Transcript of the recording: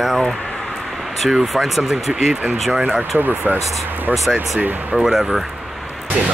Now to find something to eat and join Oktoberfest or sightsee or whatever.